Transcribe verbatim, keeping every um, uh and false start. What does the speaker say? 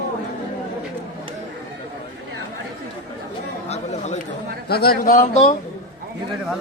চাচা একটু দাঁড়ান তো।